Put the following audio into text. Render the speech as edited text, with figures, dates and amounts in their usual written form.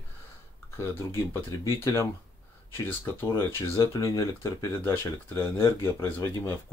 к другим потребителям, через эту линию электропередач электроэнергия, производимая в